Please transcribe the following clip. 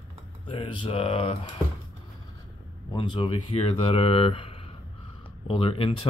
There's ones over here that are older Intel.